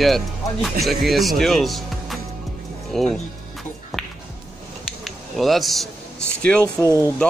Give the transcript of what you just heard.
Yet. Checking his skills. Oh. Well, that's skillful.